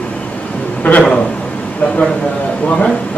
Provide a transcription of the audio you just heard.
Prepare பண்ணலாம். Laporan kewangan.